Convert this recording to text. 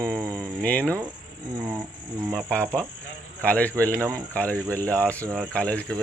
నేను, మా పాప కాలేజీకి వెళ్ళినాం. కాలేజీకి.